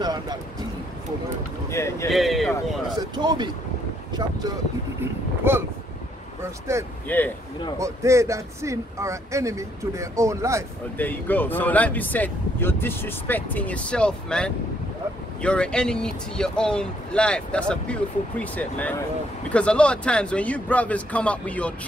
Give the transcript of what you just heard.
On that. Yeah, go on. I said Toby, chapter 12, verse 10. Yeah. You know. But they that sin are an enemy to their own life. Oh, there you go. So like we said, you're disrespecting yourself, man. You're an enemy to your own life. That's a beautiful precept, man. Right. Because a lot of times when you brothers come up with your